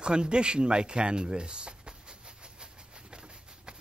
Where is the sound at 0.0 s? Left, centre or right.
Right.